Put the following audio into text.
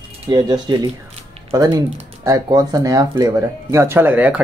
ये just jelly, पता नहीं कौन सा नया फ्लेवर है, ये अच्छा लग रहा है।